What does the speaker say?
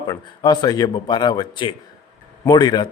પણ અસહ્ય બપારા વચ્ચે મોડી રાત.